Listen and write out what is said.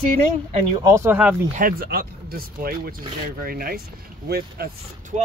Seating, and you also have the heads-up display, which is very, very nice, with a 12.